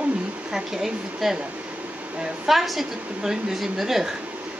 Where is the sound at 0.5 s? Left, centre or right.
Centre.